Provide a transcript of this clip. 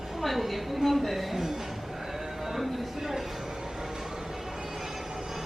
엄마 이거 예쁘긴 한데. 어른들이 싫어해.